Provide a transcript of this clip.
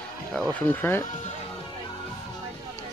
Elephant print.